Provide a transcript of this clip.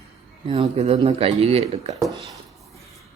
നമുക്കിതൊന്ന് കഴുകിയെടുക്കാം.